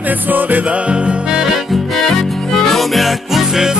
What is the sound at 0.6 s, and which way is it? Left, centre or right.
Music, right.